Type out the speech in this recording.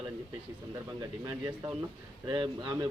చెప్పేసి ఈ సందర్భంగా డిమాండ్ చేస్తూ ఉన్నాం. ఆమె.